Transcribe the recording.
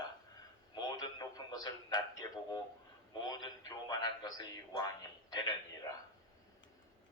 모든 높은 것을 낮게 보고 모든 교만한 것의 왕이 되느니라.